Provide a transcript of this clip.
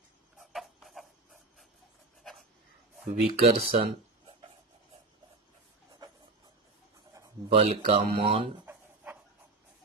विकर्षण बल का मान।